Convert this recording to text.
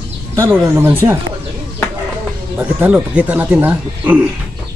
Talo na naman siya. Bakit talo? Pakita natin ha.